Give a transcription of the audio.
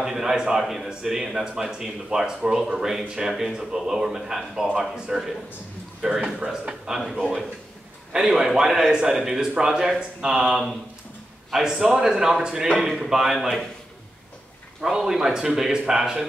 Than ice hockey in this city, and that's my team, the Black Squirrels. We're reigning champions of the Lower Manhattan ball hockey circuit. Very impressive. I'm the goalie. Anyway, why did I decide to do this project? I saw it as an opportunity to combine, like, probably my two biggest passions.